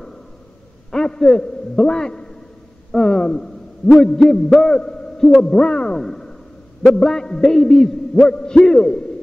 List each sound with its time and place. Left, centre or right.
0.9 s a man's voice: centre
5.9 s a sound: centre
7.0 s a man's voice: centre